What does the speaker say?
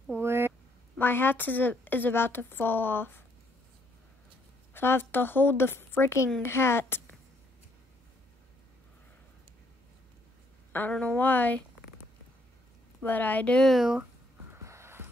Where my hat is about to fall off. So I have to hold the freaking hat. I don't know why, but I do.